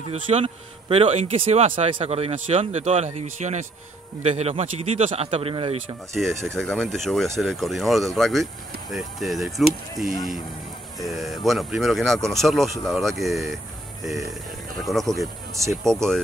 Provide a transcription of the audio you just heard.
Institución, pero ¿en qué se basa esa coordinación de todas las divisiones, desde los más chiquititos hasta primera división? Así es, exactamente. Yo voy a ser el coordinador del rugby del club y, bueno, primero que nada conocerlos. La verdad que reconozco que sé poco.